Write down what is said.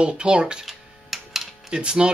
All torqued. It's not